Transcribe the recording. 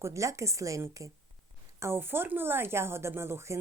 Для кислинки. А оформила ягодами лохини.